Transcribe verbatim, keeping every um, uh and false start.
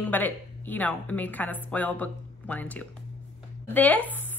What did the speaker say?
But it, you know, it may kind of spoil book one and two. This